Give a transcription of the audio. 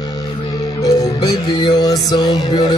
Oh baby, you are so beautiful.